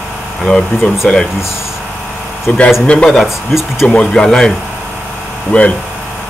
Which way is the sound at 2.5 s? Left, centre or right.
Left.